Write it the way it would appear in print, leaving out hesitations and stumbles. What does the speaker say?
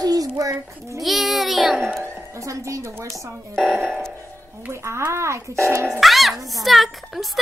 Please work. Get him. Or I'm doing the worst song ever. Oh wait, I could change the song. Stuck. I'm stuck.